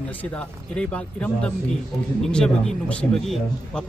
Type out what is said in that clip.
ꯑꯁꯤꯗ ꯏꯔꯩꯕꯥꯛ ꯏꯔꯝꯗꯝꯒꯤ ꯅꯤꯡꯖꯕꯒꯤ ꯅꯨꯡꯁꯤꯕꯒꯤ ꯋꯥꯐꯝ꯫